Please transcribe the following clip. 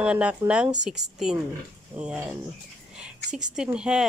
Nanganak ng 16. Ayan. 16 hen.